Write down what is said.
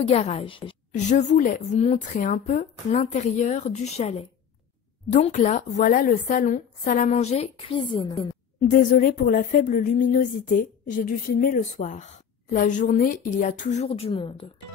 Garage. Je voulais vous montrer un peu l'intérieur du chalet. Donc là, voilà le salon, salle à manger, cuisine. Désolée pour la faible luminosité, j'ai dû filmer le soir. La journée, il y a toujours du monde.